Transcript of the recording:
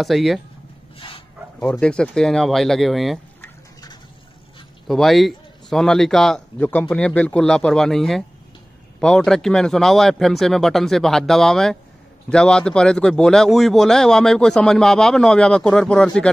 सही है। और देख सकते हैं यहाँ भाई लगे हुए हैं। तो भाई सोनालिका जो कंपनी है बिल्कुल लापरवाह नहीं है। पावर ट्रैक की मैंने सुना हुआ है, FM से में बटन से हाथ दबावे, जब आते पड़े तो कोई बोला है वही बोला है, वहाँ में भी कोई समझ में आवा नौ ब्याह कुरर पुरर सी।